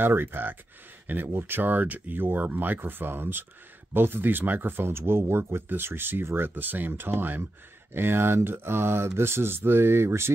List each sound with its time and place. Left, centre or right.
0.0 s speech: right